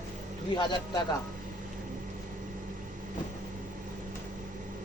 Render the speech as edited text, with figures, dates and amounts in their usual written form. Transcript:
2000 টাকা।